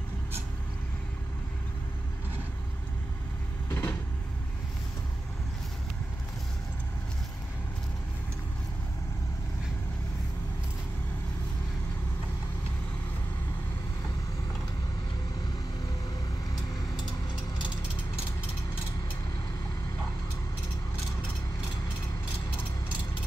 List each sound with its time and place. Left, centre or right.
3.7 s vehicle: left